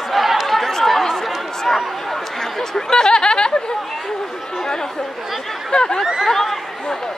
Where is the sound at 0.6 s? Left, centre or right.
Centre.